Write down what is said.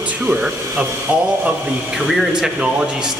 Tour of all of the career and technology